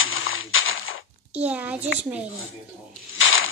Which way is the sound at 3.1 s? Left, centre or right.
Left.